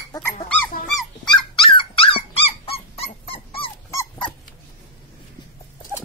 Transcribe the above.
(no speech)